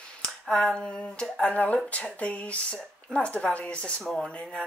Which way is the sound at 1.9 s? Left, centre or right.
Left.